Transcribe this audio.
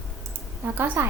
แล้วก็ใส่